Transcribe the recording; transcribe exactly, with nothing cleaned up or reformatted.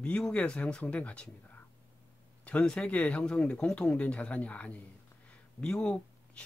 미국에서 형성된 가치입니다. 전 세계에 형성된 공통된 자산이 아니에요. 미국.